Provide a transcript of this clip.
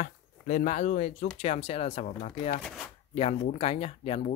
Lên mã giúp cho em sẽ là sản phẩm là cái đèn 4 cánh nhá, đèn 4.